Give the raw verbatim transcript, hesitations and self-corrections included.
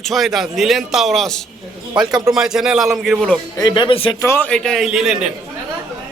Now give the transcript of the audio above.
ছয় দাঁত linen তাওরাস। Welcome to my channel Alamgir blog. এই বেবেল সেটটা এটা এই লিলেনের।